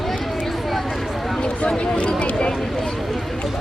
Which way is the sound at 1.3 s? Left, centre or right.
Left.